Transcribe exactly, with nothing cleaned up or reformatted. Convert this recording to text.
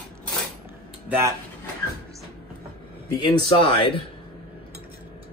That the inside